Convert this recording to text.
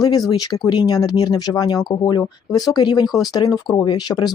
Звички, куріння, надмірне вживання алкоголю, високий рівень холестерину в крові, що призводить.